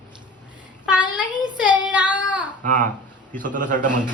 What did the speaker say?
पाल नाही सरडा. हा, ती स्वतःला सरडा म्हणते.